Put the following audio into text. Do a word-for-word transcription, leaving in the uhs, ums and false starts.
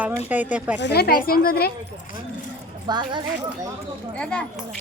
Comment అయితే పెట్టండి. బాగాలేదు.